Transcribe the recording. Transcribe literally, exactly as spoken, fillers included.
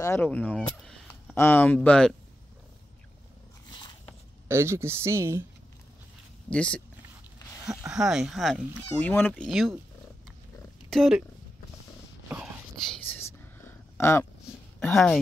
I don't know. Um, but as you can see, this, hi, hi. You wanna, you tell the, oh, Jesus. Um, hi.